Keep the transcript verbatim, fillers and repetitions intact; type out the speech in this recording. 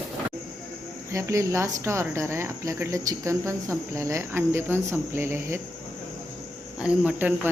हे आपली last order आहे. आपल्याकडलं चिकन पण संपलेलं आहे, अंडे पण संपलेले आहेत आणि मटण पण.